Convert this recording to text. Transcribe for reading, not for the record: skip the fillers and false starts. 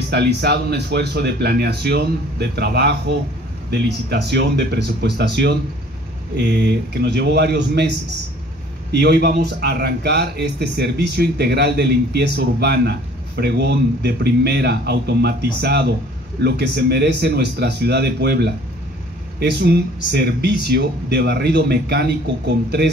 Cristalizado un esfuerzo de planeación, de trabajo, de licitación, de presupuestación, que nos llevó varios meses. Y hoy vamos a arrancar este servicio integral de limpieza urbana, fregón de primera, automatizado, lo que se merece nuestra ciudad de Puebla. Es un servicio de barrido mecánico con tres